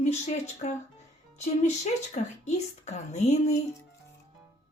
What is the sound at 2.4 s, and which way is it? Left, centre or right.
Speech, left.